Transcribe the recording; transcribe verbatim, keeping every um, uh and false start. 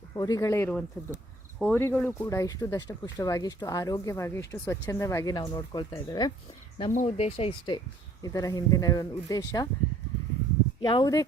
ಹೋರಿಗಳೇ ಇರುವಂಥದ್ದು. ಹೋರಿಗಳು ಕೂಡ ಇಷ್ಟು ದಷ್ಟಪುಷ್ಟವಾಗಿ, ಇಷ್ಟು ಆರೋಗ್ಯವಾಗಿ, ಇಷ್ಟು ಸ್ವಚ್ಛಂದವಾಗಿ ನಾವು ನೋಡ್ಕೊಳ್ತಾ ಇದ್ದೇವೆ. ನಮ್ಮ ಉದ್ದೇಶ ಇಷ್ಟೇ. ಇದರ ಹಿಂದಿನ ಒಂದು ಉದ್ದೇಶ ಯಾವುದೇ.